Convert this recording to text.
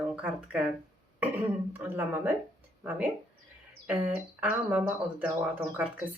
Kartkę dla mamie, a mama oddała tą kartkę.